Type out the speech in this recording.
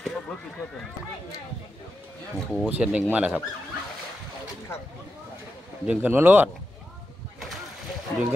โอ้โห เซียนหนึ่งมาแล้วครับ ดึงขึ้นมาโลด ดึง